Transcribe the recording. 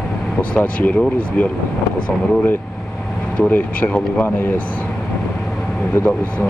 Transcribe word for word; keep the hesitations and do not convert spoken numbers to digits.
W postaci rur, zbior, to są rury, w których przechowywany jest,